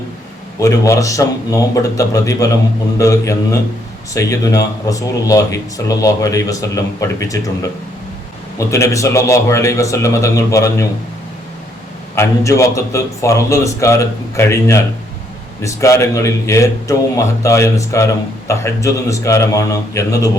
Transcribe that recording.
ഒരു വർഷം നോമ്പെടുത്ത പ്രതിഫലം ഉണ്ട് എന്ന് സയ്യിദുന റസൂലുള്ളാഹി സ്വല്ലല്ലാഹു അലൈഹി വസല്ലം പഠിപ്പിച്ചിട്ടുണ്ട്. മുത്തുനബി സല്ലല്ലാഹു അലൈഹി വസല്ലം തങ്ങൾ പറഞ്ഞു, 5 വഖത്ത് ഫർള് നിസ്കാരം കഴിഞ്ഞാൽ നിസ്കാരങ്ങളിൽ ഏറ്റവും മഹത്തായ നിസ്കാരം തഹജ്ജുദ് നിസ്കാരമാണ് എന്നതുപോലെ.